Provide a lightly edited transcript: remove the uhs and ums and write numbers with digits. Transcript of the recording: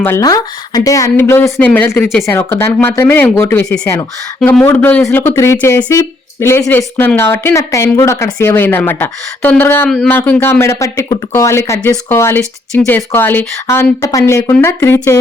వల్ల అంటే అన్ని బ్లౌజెస్ నేను మెడలు తిరిగి చేశాను, ఒక్కదానికి మాత్రమే నేను గోటు వేసేసాను. ఇంకా 3 బ్లౌజెస్లకు తిరిగి చేసి లేసి వేసుకున్నాను కాబట్టి నాకు టైం కూడా అక్కడ సేవ్ అయింది అనమాట. తొందరగా మనకు ఇంకా మెడపట్టి కుట్టుకోవాలి, కట్ చేసుకోవాలి, స్టిచ్చింగ్ చేసుకోవాలి, అంత పని లేకుండా తిరిగి.